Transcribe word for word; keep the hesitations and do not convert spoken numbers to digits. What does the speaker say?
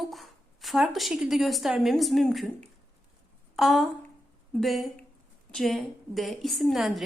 Farklı şekilde göstermemiz mümkün. A, B, C, D isimlendirebiliriz.